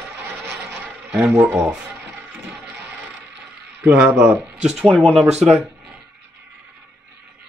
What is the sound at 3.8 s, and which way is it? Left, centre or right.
Speech, right.